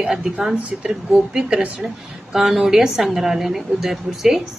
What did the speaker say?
अधिकांश चित्र गोपी कृष्ण कानोड़िया संग्रहालय ने उदयपुर से